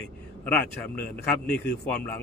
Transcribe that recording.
ราชดำเนินนะครับ นี่คือฟอร์มหลัง